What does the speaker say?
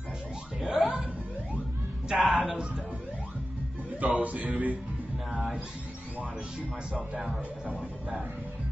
Special stair. Ah, that was dumb. You thought it was the enemy? Nah, I just wanted to shoot myself down because I want to get that.